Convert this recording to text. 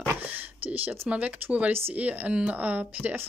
Die ich jetzt mal wegtue, weil ich sie eh in PDF